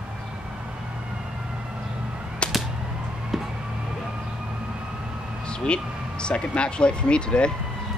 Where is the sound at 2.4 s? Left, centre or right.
Left.